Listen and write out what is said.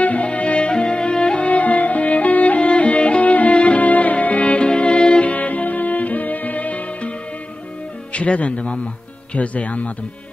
Küle döndüm ama közde yanmadım.